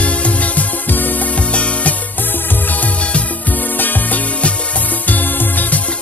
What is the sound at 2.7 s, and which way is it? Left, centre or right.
Music, left.